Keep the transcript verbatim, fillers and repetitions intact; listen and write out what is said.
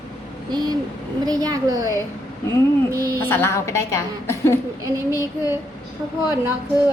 นี่ไม่ได้ยากเลย อืม มี ภาษาลาวก็ได้จ้ะ อ่ะอันนี้มีคือข้าวโพดเนาะคือ